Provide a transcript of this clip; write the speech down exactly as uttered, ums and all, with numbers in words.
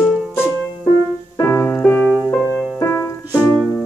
(no speech)